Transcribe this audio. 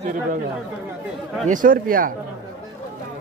ये 100 रुपया।